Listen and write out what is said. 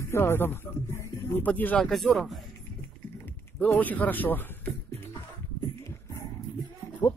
Да, там, не подъезжая к озерам, было очень хорошо. Оп.